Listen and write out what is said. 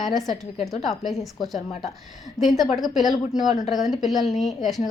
Marriage certificate తోటి apply చేసుకోవచ్చు అనమాట. దీంతో పాటుగా పిల్లలు పుట్టిన వాళ్ళు ఉంటారు కదండి, పిల్లల్ని రేషన్.